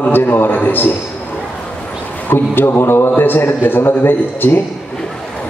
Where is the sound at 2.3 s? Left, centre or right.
Left.